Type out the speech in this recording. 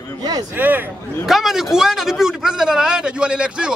Yes. Kama ni kuenda, deputy president anaenda juu alielectiwa.